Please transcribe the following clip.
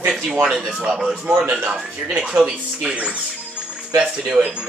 51 in this level. There's more than enough. If you're gonna kill these Skeeters, it's best to do it in